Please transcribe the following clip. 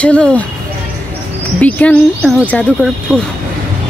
চলো বিজ্ঞান জাদুঘর।